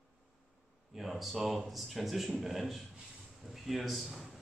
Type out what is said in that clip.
Yeah, so this transition band appears